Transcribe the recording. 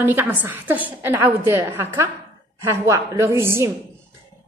راني كاع ما صحتش، نعاود هكا. ها هو le régime.